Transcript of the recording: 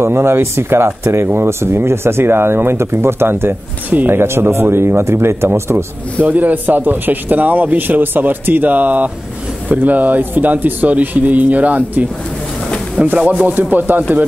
Non avessi il carattere, come posso dire, invece stasera nel momento più importante, sì, hai cacciato fuori una tripletta mostruosa. Devo dire che è stato, cioè ci tenevamo a vincere questa partita per i sfidanti storici degli ignoranti. È un traguardo molto importante per